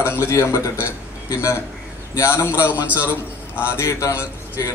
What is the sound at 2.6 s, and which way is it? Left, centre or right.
Speech, centre.